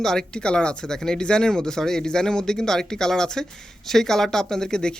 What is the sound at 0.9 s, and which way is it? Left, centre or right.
Speech, centre.